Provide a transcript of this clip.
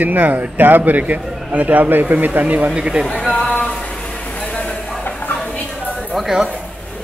சின்ன டேப் இருக்குது. அந்த டேப்பில் எப்பயுமே தண்ணி வந்துக்கிட்டே இருக்கு. Okay okay.